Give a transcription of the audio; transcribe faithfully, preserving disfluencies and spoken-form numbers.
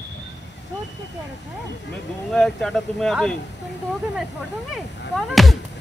सोच के क्या रखा है? मैं दूंगा एक चाटा तुम्हें अभी। तुम दोगे मैं छोड़ दूंगी? कौन हो तुम?